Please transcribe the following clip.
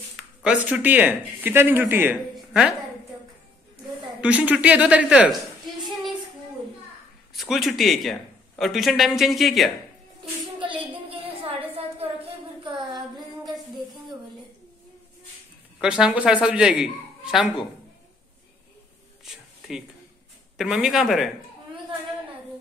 कल से छुट्टी है? कितना दिन छुट्टी है? हैं? ट्यूशन छुट्टी है 2 तारीख तक? ट्यूशन नहीं, स्कूल। स्कूल छुट्टी है क्या? और tuition time change किया क्या? ट्यूशन कल एक दिन के लिए 7:30 को रखे, फिर अगले दिन का देखेंगे बोले। कल शाम को 7:30 बजे आएगी शाम को। अच्छा ठीक। तेरी मम्मी कहाँ पर है? मम्मी खाना बना रही है।